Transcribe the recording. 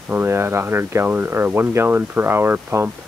Only had 100 gallon or 1 gallon per hour pump.